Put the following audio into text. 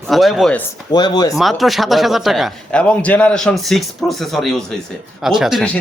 Web OS, web OS. মাত্র 27,000 টাকা। এবং generation 6 processor use হয়েছে। 32।